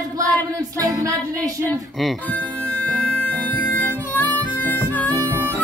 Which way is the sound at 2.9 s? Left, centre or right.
Centre.